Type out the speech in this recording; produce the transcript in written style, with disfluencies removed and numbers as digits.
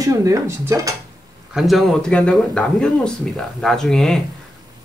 쉬운데요, 진짜? 간장은 어떻게 한다고요? 남겨놓습니다. 나중에.